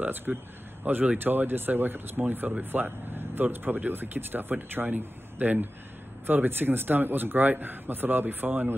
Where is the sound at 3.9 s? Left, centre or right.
Right.